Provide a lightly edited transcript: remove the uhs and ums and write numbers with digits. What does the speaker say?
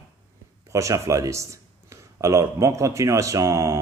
Prochain في la liste. Alors, bonne continuation.